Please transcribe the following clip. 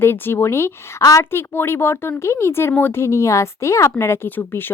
জীবনে আর্থিক পরিবর্তনকে নিজের মধ্যে নিয়ে আসতে আপনারা কিছু বিষয়।